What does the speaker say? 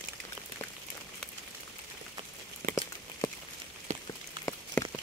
(no speech)